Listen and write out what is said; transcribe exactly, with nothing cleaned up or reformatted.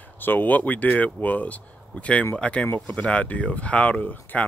So what we did was we came, I came up with an idea of how to kind